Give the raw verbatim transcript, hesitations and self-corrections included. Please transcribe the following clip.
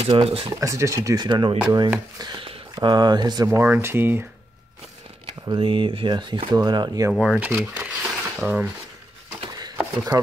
Those, I suggest you do if you don't know what you're doing. Uh, here's the warranty. I believe, yes, you fill it out, you get a warranty. Um, recovery.